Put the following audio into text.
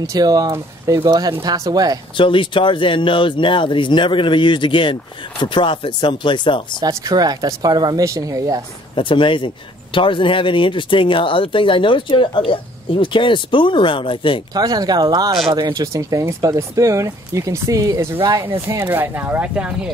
Until they go ahead and pass away. So at least Tarzan knows now that he's never going to be used again for profit someplace else. That's correct. That's part of our mission here, yes. That's amazing. Tarzan have any interesting other things? I noticed he was carrying a spoon around, I think. Tarzan's got a lot of other interesting things, but the spoon, you can see, is right in his hand right now, right down here.